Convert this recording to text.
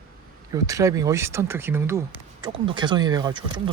요 driving assistant 기능도 조금 더 개선이 돼가지고 좀 더.